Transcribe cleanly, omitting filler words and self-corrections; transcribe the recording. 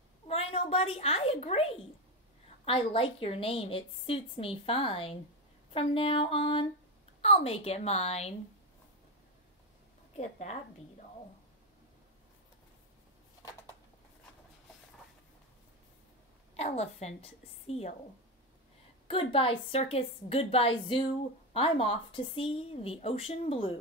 Rhino Buddy, I agree. I like your name, it suits me fine. From now on, I'll make it mine. Look at that beetle. Elephant seal. Goodbye, circus, goodbye, zoo. I'm off to see the ocean blue.